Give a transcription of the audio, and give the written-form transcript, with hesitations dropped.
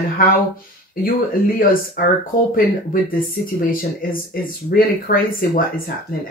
And how you Leos are coping with this situation is really crazy what is happening.